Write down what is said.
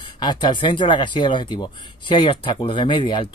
hasta el centro de la casilla del objetivo. Si hay obstáculos de media altura.